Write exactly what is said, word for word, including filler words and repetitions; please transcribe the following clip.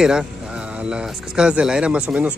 Era, a las cascadas de la Era más o menos.